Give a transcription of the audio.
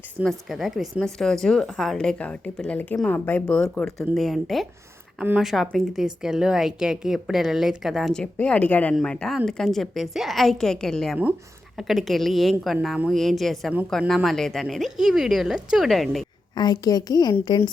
Christmas కదా, Christmas రోజు holiday కాబట్టి పిల్లలకి మా అబ్బాయి బోర్ కొడుతుంది అంటే అమ్మ షాపింగ్కి తీసుకెళ్ళు, ఐకియాకి ఎప్పుడు వెళ్ళలేదు కదా అని చెప్పి అడిగాడనమాట. అందుకని చెప్పేసి ఐకియాకి వెళ్ళాము. అక్కడికి వెళ్ళి ఏం కొన్నాము, ఏం చేసాము, కొన్నామా లేదనేది ఈ వీడియోలో చూడండి. ఐకియాకి ఎంట్రన్స్.